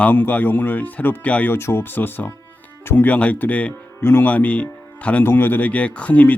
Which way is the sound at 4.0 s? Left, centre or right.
Left.